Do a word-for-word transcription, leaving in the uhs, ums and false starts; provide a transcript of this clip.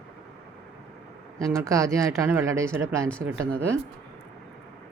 ഞങ്ങൾക്ക് ആദ്യമായിട്ടാണ് വെള്ള ഡേയ്സിയുടെ പ്ലാന്റ്സ് കിട്ടുന്നത്.